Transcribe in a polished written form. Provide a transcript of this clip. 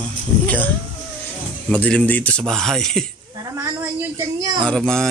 Siya. Madilim dito sa bahay. Para maanuhan yung tiyan niya. Para.